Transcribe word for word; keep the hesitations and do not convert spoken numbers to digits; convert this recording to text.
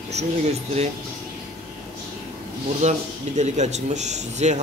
Şöyle göstereyim. Buradan bir delik açılmış. Z.